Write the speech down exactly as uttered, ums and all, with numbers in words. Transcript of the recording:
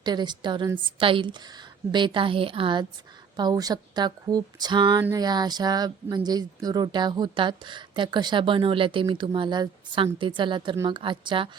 Restaurant style बेत आहे आज. पाहू शकता, खूप छान या अशा म्हणजे रोट्या होतात. त्या कशा बनवल्या ते मी तुम्हाला सांगते. चला तर मग आजच्या.